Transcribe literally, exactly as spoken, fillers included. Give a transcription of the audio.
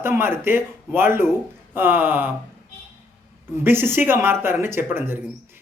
మారితే వాళ్ళు బీసీసీగా మారతారని చెప్పడం జరిగింది.